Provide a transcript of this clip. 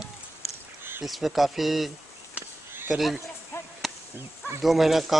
इसमें काफ़ी करीब 2 महीना काम।